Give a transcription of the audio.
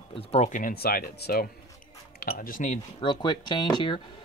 is broken inside it. So I just need real quick change here.